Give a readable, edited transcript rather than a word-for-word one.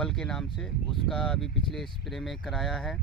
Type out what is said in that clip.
के नाम से, उसका अभी पिछले स्प्रे में कराया है।